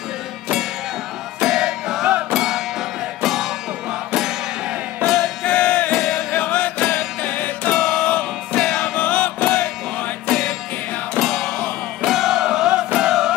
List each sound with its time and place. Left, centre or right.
1.4 s music: centre
5.4 s music: left
5.9 s music: centre
6.3 s music: left
7.7 s music: centre
8.0 s music: left
8.5 s music: centre
8.9 s music: left
11.1 s music: centre